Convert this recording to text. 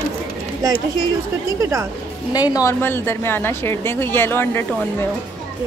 Lighter shade use करती हैं कि डार्क? नहीं, नॉर्मल दरमियाना शेड दें, कोई येलो अंडरटोन में हो।